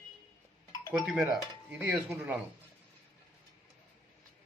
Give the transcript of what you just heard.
కొత్తిమీర ఇది వేసుకుంటున్నాను.